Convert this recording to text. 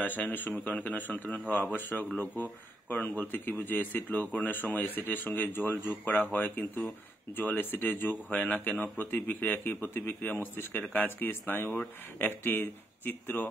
রাসায়নিক সমীকরণ কেন সন্তুলন হওয়া আবশ্যক? লঘুকরণ বলতে কি বুঝে? অ্যাসিড লঘুকরণের সময় অ্যাসিডের সঙ্গে জল যোগ করা হয়, কিন্তু জল অ্যাসিডে যোগ হয় না কেন? প্রতিবিক্রিয়া কি? প্রতিবিক্রিয়া মস্তিষ্কের কাজ কি? স্নায়ুর একটি চিত্র।